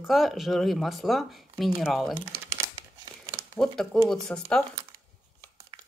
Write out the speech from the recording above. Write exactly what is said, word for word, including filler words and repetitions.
Жиры, масла, минералы. Вот такой вот состав.